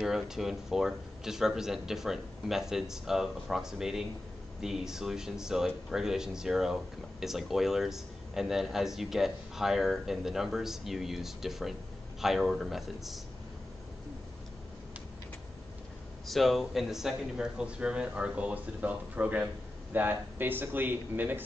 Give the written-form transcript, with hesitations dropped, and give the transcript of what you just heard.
0, 2, and 4 just represent different methods of approximating the solutions. So like regulation 0 is like Euler's, and then as you get higher in the numbers, you use different higher order methods. So in the second numerical experiment, our goal was to develop a program that basically mimics